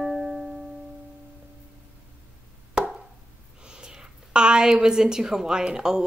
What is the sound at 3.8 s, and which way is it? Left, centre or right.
A woman's voice, centre.